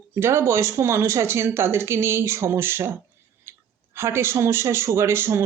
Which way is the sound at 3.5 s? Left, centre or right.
Right.